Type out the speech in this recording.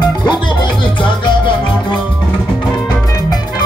Ugo gbabite aka aba n'ọnụ.